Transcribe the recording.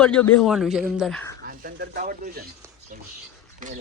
પર જો બેહવાનું છે તમતારે. તને તરત આવડતું છે ને.